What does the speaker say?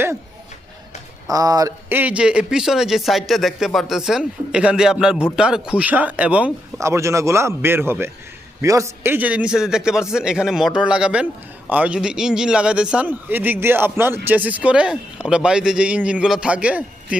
আর এই যে পিছনে যে সাইডটা দেখতে পারতেছেন, এখান দিয়ে আপনার ভুট্টার খোসা এবং আবর্জনাগুলা বের হবে। ভিউয়ার্স, এই যে নিচে দেখতে পারতেছেন, এখানে মোটর লাগাবেন। আর যদি ইঞ্জিন লাগাতে চান, এই দিক দিয়ে আপনার চেসিস করে আপনার বাড়িতে যে ইঞ্জিনগুলো থাকে।